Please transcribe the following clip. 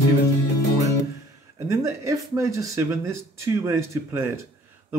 2 and 3 and 4 and. And then the F major 7, there's two ways to play it. The